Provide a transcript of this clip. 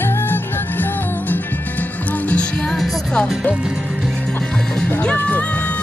Jednak ją chronisz jak To co?